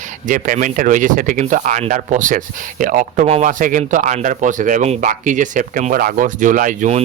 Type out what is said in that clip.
যে পেমেন্টটা রয়েছে সেটা কিন্তু under process. October মাসে কিন্তু আন্ডার প্রসেস এবং বাকি যে September, August, July, June.